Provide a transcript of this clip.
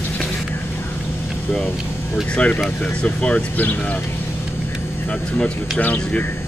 So we're excited about that. So far it's been not too much of a challenge to get